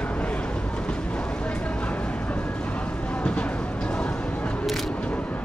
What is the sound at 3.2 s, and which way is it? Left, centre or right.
Music, left.